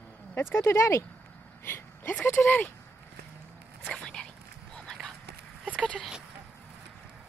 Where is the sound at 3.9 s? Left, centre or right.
Centre.